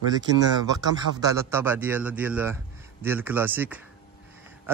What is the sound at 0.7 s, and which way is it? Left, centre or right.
Speech, centre.